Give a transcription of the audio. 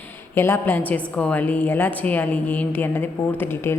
ఎలా ప్లాన్ చేసుకోవాలి, ఎలా చేయాలి, ఏంటి అన్నది పూర్తి డీటెయిల్స్.